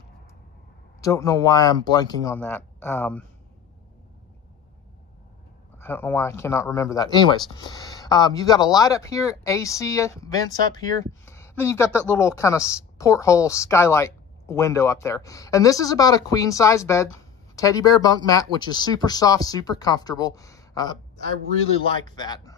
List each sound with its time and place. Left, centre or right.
1.0 s speech: centre
5.8 s speech: centre
22.1 s speech: centre